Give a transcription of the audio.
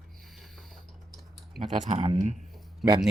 มาตรฐาน แบบ